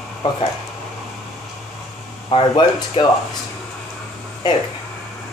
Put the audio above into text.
Okay. I won't go up this time. There we go.